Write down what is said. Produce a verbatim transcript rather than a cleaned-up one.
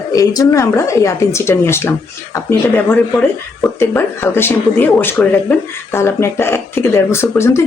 এই জন্য আমরা এই আট ইঞ্চিটা নিয়ে আসলাম। আপনি এটা ব্যবহারের পরে প্রত্যেকবার হালকা শ্যাম্পু দিয়ে ওয়াশ করে রাখবেন, তাহলে আপনি একটা এক থেকে দেড় বছর পর্যন্ত।